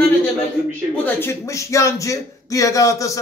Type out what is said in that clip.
Ne demeli? Bir şey Bu da çıkmış yancı. Güya Galatasaray.